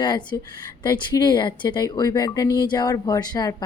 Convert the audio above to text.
আছে, তাই ছিঁড়ে যাচ্ছে, তাই ওই ব্যাগটা নিয়ে যাওয়ার ভরসা আর।